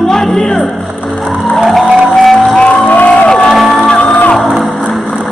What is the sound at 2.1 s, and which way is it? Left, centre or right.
Music, centre.